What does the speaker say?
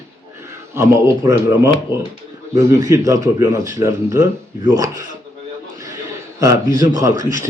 Ama o programa o bugünkü DATOB yöneticilerinde yoktur. Ha, bizim halk işte.